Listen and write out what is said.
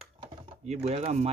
ये बोया का।